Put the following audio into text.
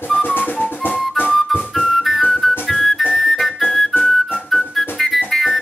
(no speech)